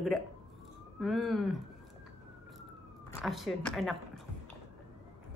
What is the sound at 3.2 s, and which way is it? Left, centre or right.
Speech, centre.